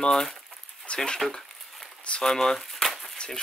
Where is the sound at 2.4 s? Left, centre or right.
Centre.